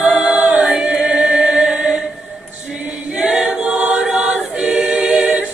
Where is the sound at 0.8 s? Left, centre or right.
Centre.